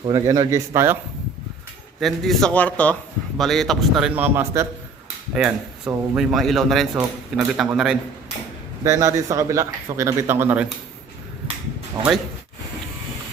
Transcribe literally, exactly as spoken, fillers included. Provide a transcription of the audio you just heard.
So nag-energize tayo. Then dito sa kwarto, bali tapos na rin mga master. Ayan, so may mga ilaw na rin, so kinabitan ko na rin. Then na dito sa kabila, so kinabitan ko na rin. Okay.